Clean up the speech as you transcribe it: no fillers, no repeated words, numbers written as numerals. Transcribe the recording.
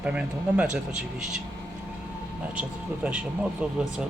Pamiętam, no meczet oczywiście. Meczet, tutaj się modlą, tutaj.